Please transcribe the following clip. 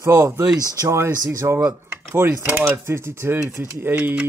For these Chinese things, I've got 45, 52, 50,